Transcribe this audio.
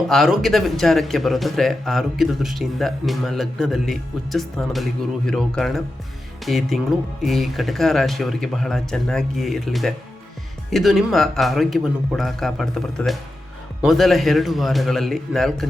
ಆರೋಗ್ಯದ ವಿಚಾರಕ್ಕೆ ಬರೋದಾದರೆ, ಆರೋಗ್ಯದ ದೃಷ್ಟಿಯಿಂದ ನಿಮ್ಮ ಲಗ್ನದಲ್ಲಿ ಉಚ್ಚ ಸ್ಥಾನದಲ್ಲಿ ಗುರು ಇರೋ ಕಾರಣ ಈ ತಿಂಗಳು ಈ ಕಟಕ ರಾಶಿಯವರಿಗೆ ಬಹಳ ಚೆನ್ನಾಗಿಯೇ ಇರಲಿದೆ. ಇದು ನಿಮ್ಮ ಆರೋಗ್ಯವನ್ನು ಕೂಡ ಕಾಪಾಡ್ತಾ ಬರ್ತದೆ. ಮೊದಲ 2 ವಾರಗಳಲ್ಲಿ ನಾಲ್ಕನೇ.